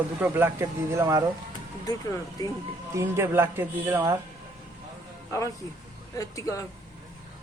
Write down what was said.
দুটো black tape দিয়ে দিলাম আরো। দুটো না, তিনটে। তিনটে ব্ল্যাক টেপ দিয়ে দিলাম। আর আবার কি? এর থেকে।